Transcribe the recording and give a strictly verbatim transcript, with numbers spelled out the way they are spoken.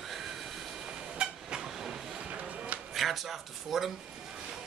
Hats off to Fordham.